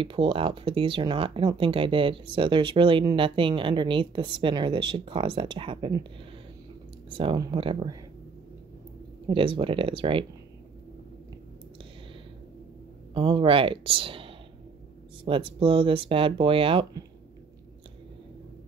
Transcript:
Pull out for these or not. I don't think I did. So there's really nothing underneath the spinner that should cause that to happen. So whatever. It is what it is, right? All right. So let's blow this bad boy out.